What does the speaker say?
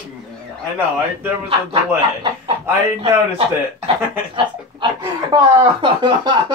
I know, there was a delay. I noticed it.